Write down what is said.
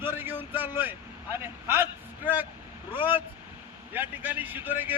शिदोरी घेऊन चाललोय आणि हाच ट्रक रोज या ठिकाणी शिदोरी घेऊन.